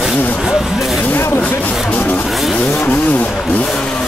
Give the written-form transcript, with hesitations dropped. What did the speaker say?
Closes it down to the finish line.